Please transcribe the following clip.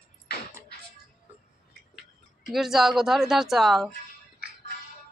गिर जाओगे उधर, इधर से आओ।